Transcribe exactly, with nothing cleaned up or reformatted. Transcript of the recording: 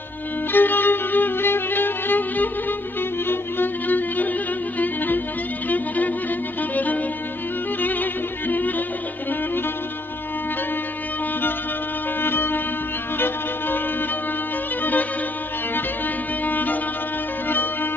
(no speech)